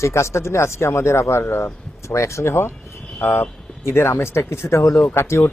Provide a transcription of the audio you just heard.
সেই কাজটার জন্য আজকে আমাদের আবার সবাই একসঙ্গে হওয়া, ঈদের আমেজটা কিছুটা হলেও কাটিয়ে।